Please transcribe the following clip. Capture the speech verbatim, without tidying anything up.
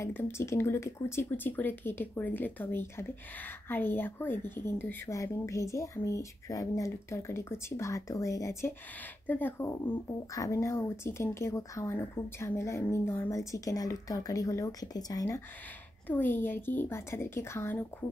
একদম চিকেনগুলোকে কুচি কুচি করে কেটে করে দিলে তবেই খাবে। আর এই দেখো এদিকে কিন্তু সয়াবিন ভেজে আমি সয়াবিন আলুর তরকারি করছি, ভাতও হয়ে গেছে। তো দেখো ও খাবে না, ও চিকেনকে ও খাওয়ানো খুব ঝামেলা, এমনি নর্মাল চিকেন আলুর তরকারি হলেও খেতে চায় না। তো এই আর কি, বাচ্চাদেরকে খাওয়ানো খুব।